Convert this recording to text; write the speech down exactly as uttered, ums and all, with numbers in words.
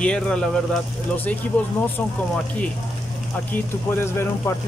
Tierra, la verdad. Los equipos no son como aquí. Aquí tú puedes ver un partido.